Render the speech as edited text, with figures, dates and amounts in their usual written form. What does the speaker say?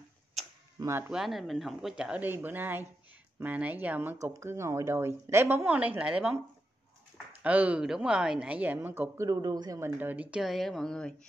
Mệt quá nên mình không có chở đi bữa nay. Mà nãy giờ Măng Cụt cứ ngồi đòi lấy bóng con đi, lại lấy bóng. Ừ đúng rồi, nãy giờ Măng Cụt cứ đu đu theo mình rồi đi chơi á mọi người.